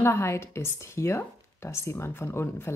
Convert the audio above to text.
Besonderheit ist hier, das sieht man von unten vielleicht.